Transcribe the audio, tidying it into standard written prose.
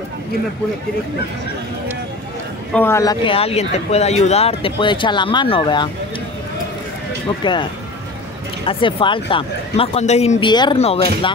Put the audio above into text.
Y me puse triste. Ojalá que alguien te pueda ayudar, te pueda echar la mano, ¿verdad? Porque hace falta, más cuando es invierno, ¿verdad?